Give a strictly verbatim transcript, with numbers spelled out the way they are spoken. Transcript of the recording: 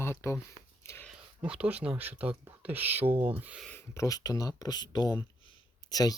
Багато. Ну, хто ж знав, що так буде, що просто-напросто ця.